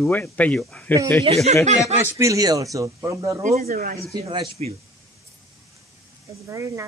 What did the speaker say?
Peyuk. You see, we have rice field here also. From the road, This is a rice you see the rice field. It's very nice.